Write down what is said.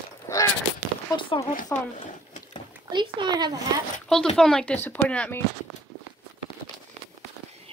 Hold the phone, hold the phone. At least I have a hat. Hold the phone like this and point it at me.